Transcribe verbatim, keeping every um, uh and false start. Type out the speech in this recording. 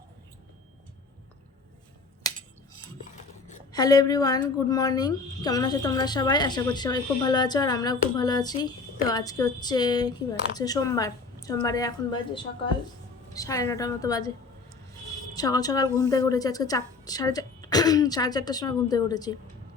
Hello everyone, good morning. কেমন আছো তোমরা সবাই? আশা করছি সবাই খুব ভালো আছো আর আমরাও খুব ভালো আছি। তো আজকে হচ্ছে কী বার? আজকে সোমবার। সোমবারে এখন বাজে সকাল সাড়ে নটার মতো বাজে। সকাল সকাল ঘুম থেকে উঠেছি আজকে, চার সাড়ে চার সাড়ে চারটার সময় ঘুম থেকে উঠেছি।